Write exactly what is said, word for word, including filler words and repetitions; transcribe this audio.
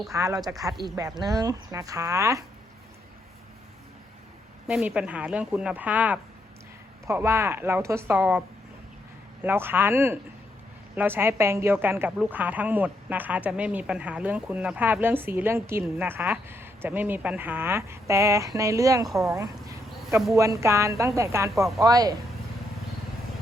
กค้าเราจะคัดอีกแบบนึงนะคะ ไม่มีปัญหาเรื่องคุณภาพ เพราะว่าเราทดสอบ เราคั้น เราใช้แปรงเดียวกันกับลูกค้าทั้งหมดนะคะ จะไม่มีปัญหาเรื่องคุณภาพเรื่องสีเรื่องกลิ่นนะคะ จะไม่มีปัญหา แต่ในเรื่องของกระบวนการตั้งแต่การปอกอ้อย